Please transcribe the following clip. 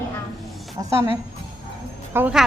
เอาซ่อมไหม ขอบคุณค่ะ